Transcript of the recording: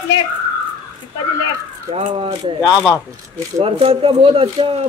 क्या बात है, क्या बात है। बरसात का बहुत अच्छा।